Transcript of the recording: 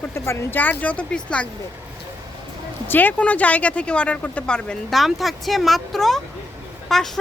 করতে পারেন, যার যত পিস লাগবে যে কোনো জায়গা থেকে অর্ডার করতে পারবেন। দাম থাকছে মাত্র 500।